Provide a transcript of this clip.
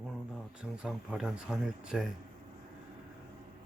코로나 증상 발현 3일째.